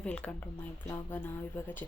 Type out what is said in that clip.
Welcome to my vlog. ನಾವಿವಾಗ.